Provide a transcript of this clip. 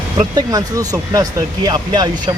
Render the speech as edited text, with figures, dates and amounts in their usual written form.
प्रत्येक माणसाचं स्वप्न असतं की आपल्या आयुष्यामध्ये.